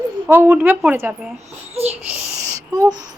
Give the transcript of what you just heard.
ও উঠবে, পড়ে যাবে। উফ।